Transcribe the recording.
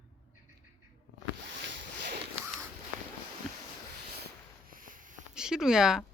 시루야.